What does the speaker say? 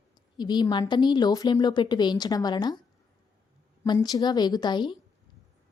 ఇవి మంటని లో ఫ్లేమ్లో పెట్టి వేయించడం వలన మంచిగా వేగుతాయి.